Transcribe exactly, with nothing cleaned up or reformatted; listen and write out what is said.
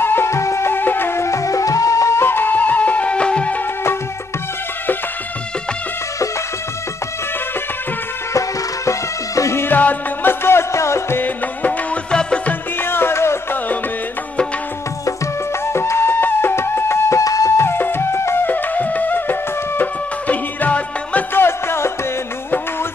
रात मैं सोचा तैनू सब संगियां रोका मैनू। रात मैं सोचा तैनू।